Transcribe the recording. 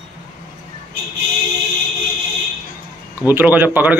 कबूतरों को जब पकड़।